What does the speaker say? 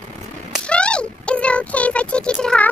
Hey, is it okay if I take you to the hospital?